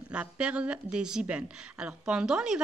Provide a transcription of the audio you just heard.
La perle des Ébènes. Alors pendant les